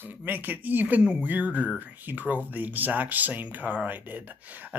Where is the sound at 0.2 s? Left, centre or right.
Right.